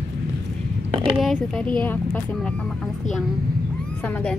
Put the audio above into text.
Oke guys, itu tadi ya aku kasih mereka makan siang sama ganti.